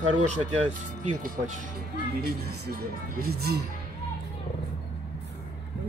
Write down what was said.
Хорошая, я тебя спинку почешу. Иди сюда. Иди.